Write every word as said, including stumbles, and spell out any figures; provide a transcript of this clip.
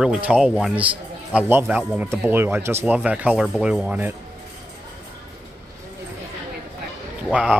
Really tall ones. I love that one with the blue. I just love that color blue on it. Wow.